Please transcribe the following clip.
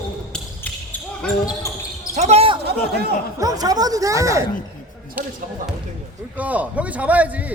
잡아! 형 잡아도 돼! 차를 잡아서 아웃된이야. 그러니까 형이 잡아야지.